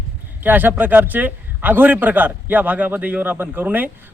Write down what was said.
की अशा प्रकारचे अघोरी प्रकार या भागामध्ये येऊन आपण करू नये.